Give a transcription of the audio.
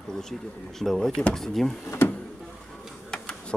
Получить эту машину. Давайте посидим.